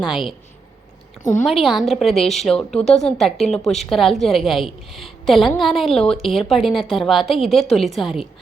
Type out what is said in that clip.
ఉమ్మడి ఆంధ్రప్రదేశ్లో 2013లో పుష్కరాలు జరిగాయి. తెలంగాణలో ఏర్పడిన తర్వాత ఇదే తొలిసారి.